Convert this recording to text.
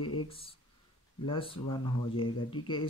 x plus 1 हो जाएगा, ठीक है।